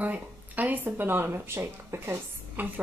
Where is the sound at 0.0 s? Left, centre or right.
Centre.